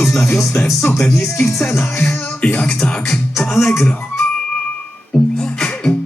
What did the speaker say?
Na wiosnę w super niskich cenach. Jak tak, to Allegro.